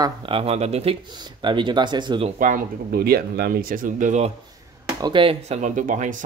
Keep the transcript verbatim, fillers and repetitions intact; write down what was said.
À, hoàn toàn tương thích, tại vì chúng ta sẽ sử dụng qua một cái cục đủ điện là mình sẽ sử dụng được rồi. Ok, sản phẩm được bảo hành.